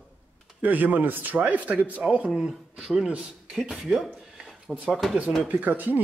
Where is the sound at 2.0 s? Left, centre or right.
Right.